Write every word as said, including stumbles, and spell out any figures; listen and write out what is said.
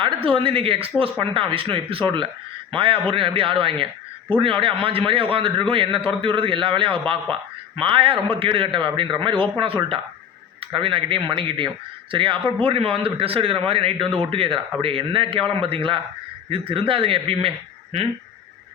அடுத்து வந்து இன்றைக்கி எக்ஸ்போஸ் பண்ணிட்டான் விஷ்ணு எபிசோடில். மாயா பூர்ணிமா எப்படி ஆடுவாங்க, பூர்ணிமா அப்படியே அம்மாஞ்சி மாதிரியே உட்காந்துட்டு இருக்கும், என்ன துரத்தி விடுறதுக்கு எல்லா வேலையும் அவள் பார்ப்பா. மாயா ரொம்ப கேடு கட்டவ அப்படின்ற மாதிரி ஓப்பனாக சொல்லிட்டா ரவீனா கிட்டேயும் மணிக்கிட்டேயும். சரியா? அப்புறம் பூர்ணிமா வந்து ட்ரெஸ் எடுக்கிற மாதிரி நைட்டு வந்து ஒட்டு கேட்குறா. அப்படியே என்ன கேவலம் பார்த்தீங்களா? இது திருந்தாதுங்க எப்பயுமே. ம்.